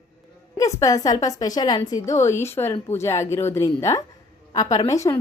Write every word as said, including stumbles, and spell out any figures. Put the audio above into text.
ಹಾಗೆ ಸ್ಪ ಸ್ವಲ್ಪ ಸ್ಪೆಷಲ್ ಅನಿಸಿದ್ದು ಈಶ್ವರನ ಪೂಜೆ ಆಗಿರೋದ್ರಿಂದ ಆ ಪರಮೇಶ್ವರನ.